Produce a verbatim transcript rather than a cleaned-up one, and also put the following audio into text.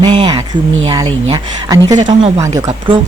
แม่คือเมียอะไรอย่างเงี้ย อันนี้ก็จะต้องระวังเกี่ยวกับโรค